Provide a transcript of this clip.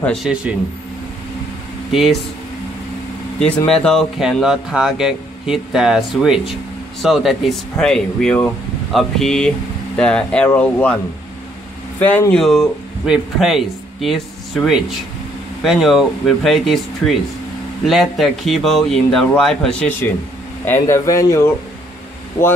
Position. This metal cannot target hit the switch, so the display will appear the arrow 1. When you replace this switch, let the cable in the right position, and when you